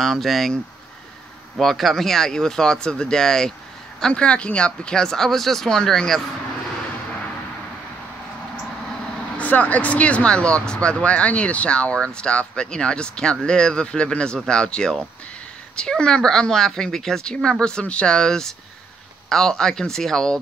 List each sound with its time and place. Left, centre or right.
0.0 s speech: centre
1.6 s speech: centre
4.1 s speech: left; by 6.2 s centre
9.4 s speech: left; by 20.3 s centre